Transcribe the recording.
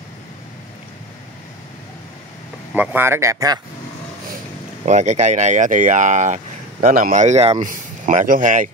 Mặt hoa rất đẹp ha. Và cái cây này thì nó nằm ở mã số 2.